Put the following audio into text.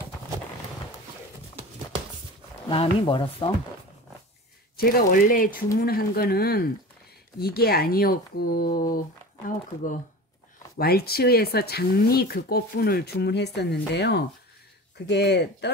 마음이 멀었어. 제가 원래 주문한 거는 이게 아니었고, 아우 그거 왈츠에서 장미 그 꽃분을 주문했었는데요. 그게